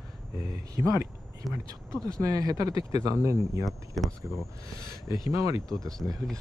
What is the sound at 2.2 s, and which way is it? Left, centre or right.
Speech, right.